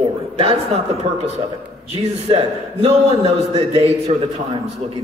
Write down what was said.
That's not the purpose of it. Jesus said, no one knows the dates or the times looking.